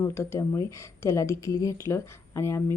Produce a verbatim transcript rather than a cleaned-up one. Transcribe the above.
होतं, त्यामुळे त्याला देखील घेतलं आणि आम्ही.